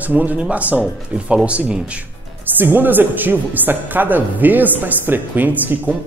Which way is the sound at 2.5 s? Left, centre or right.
Right.